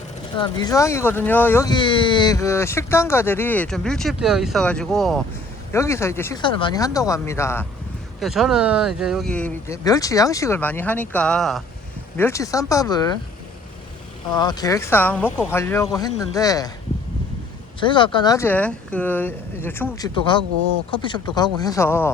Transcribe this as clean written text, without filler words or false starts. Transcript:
자, 미주항이거든요. 여기 그 식당가들이 좀 밀집되어 있어 가지고 여기서 이제 식사를 많이 한다고 합니다. 그래서 저는 이제 여기 이제 멸치 양식을 많이 하니까 멸치 쌈밥을 계획상 먹고 가려고 했는데, 저희가 아까 낮에 그 이제 중국집도 가고 커피숍도 가고 해서.